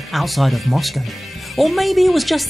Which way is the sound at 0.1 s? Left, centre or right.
Centre.